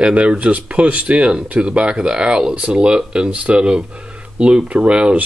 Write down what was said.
And they were just pushed in to the back of the outlets and instead of looped around and